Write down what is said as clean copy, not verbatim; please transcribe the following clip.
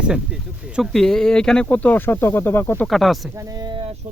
চুক্তি। এখানে কত শতক অথবা কত কাঠা আছে? এখানে।